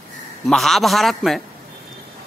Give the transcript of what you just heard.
महाभारत में।